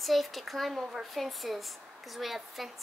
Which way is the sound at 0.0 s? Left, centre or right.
Centre.